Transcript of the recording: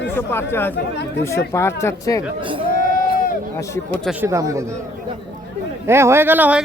205 আছে। 205 চাচ্ছেন, 80-85 দাম বলে। এ হয়ে গেল, হয়ে।